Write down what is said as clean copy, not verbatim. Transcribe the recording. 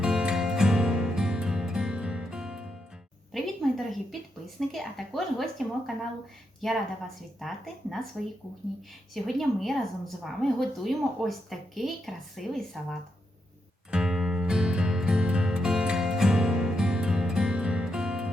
Привіт, мої дорогі підписники, а також гості мого каналу. Я рада вас вітати на своїй кухні. Сьогодні ми разом з вами готуємо ось такий красивий салат.